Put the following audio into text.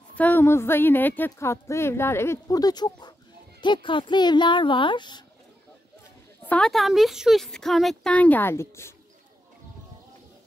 Sağımızda yine tek katlı evler. Evet, burada çok tek katlı evler var. Zaten biz şu istikametten geldik.